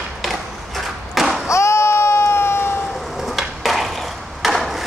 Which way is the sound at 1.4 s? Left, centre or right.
Left.